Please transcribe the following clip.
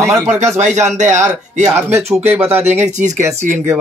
हमारे प्रकाश भाई जानते हैं यार, ये हाथ में छू के ही बता देंगे चीज कैसी है इनके।